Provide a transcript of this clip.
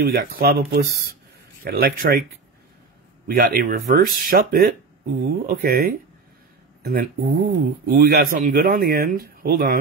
We got Clobbopus, we got Electrike, we got a reverse Shuppet. Ooh, okay. And then, ooh, we got something good on the end. Hold on.